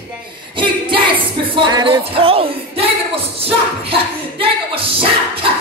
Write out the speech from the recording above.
He danced before the Lord. David was jumping. David was shouting.